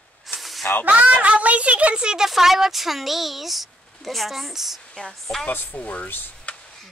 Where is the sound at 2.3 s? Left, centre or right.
Centre.